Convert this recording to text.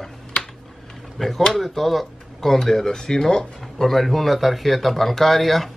Mejor de todo con dedos, si no, con alguna tarjeta bancaria.